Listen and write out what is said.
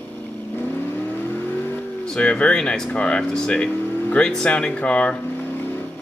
So yeah, very nice car, I have to say. Great sounding car.